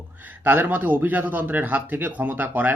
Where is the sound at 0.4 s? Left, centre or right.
Right.